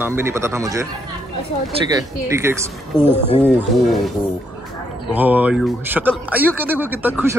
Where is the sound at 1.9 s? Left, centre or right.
Centre.